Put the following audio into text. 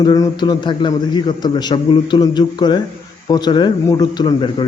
ধরনের উত্তোলন থাকলে আমাদের কী করতে হবে? সবগুলো উত্তোলন যোগ করে বছরের মোট উত্তোলন বের করে।